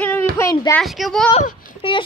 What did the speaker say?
Gonna be playing basketball.